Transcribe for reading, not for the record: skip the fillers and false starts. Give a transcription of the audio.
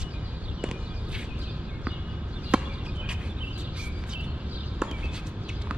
(no speech)